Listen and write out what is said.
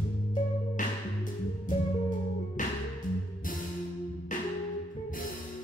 (no speech)